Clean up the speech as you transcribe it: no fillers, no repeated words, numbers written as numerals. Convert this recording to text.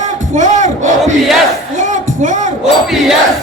For OPS. Vote for OPS.